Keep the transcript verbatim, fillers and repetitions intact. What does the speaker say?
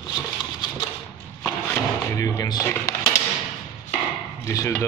Here you can see this is the